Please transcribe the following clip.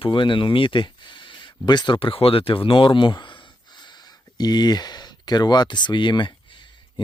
Повинен вміти швидко приходити в норму і керувати своїми.